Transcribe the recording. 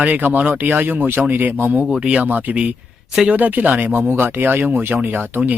တဲ့အခါမှာတော့တရားရုံးကိုရောက်နေတဲ့မောင်မိုးကိုတွေ့ရမှာဖြစ်ပြီးဆယ်ကျော်သက်ဖြစ်လာတဲ့မောင်မိုးကတရားရုံးကိုရောက်နေတာ၃ချိန်။